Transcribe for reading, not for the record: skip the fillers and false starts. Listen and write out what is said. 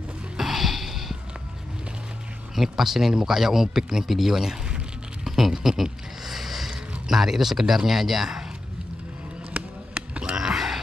Ini pas ini di muka ya Upik nih videonya. Narik itu sekedarnya aja. Nah.